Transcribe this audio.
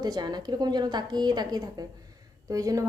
চায় না, কীরকম যেন তাকিয়ে তাকিয়ে থাকে। তো এই জন্য।